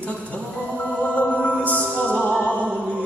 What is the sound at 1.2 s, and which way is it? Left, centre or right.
Music, left.